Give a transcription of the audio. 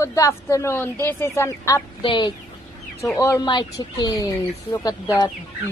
Good afternoon. This is an update to all my chickens. Look at that.